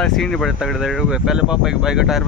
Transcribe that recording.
Scene बड़े तगड़े तगड़े हुए। पहले पापा की बाइक का टायर।